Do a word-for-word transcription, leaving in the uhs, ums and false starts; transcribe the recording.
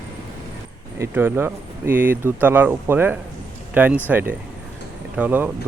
এটা হলো এই দোতলার উপরে ডাইন সাইডে, এটা হলো।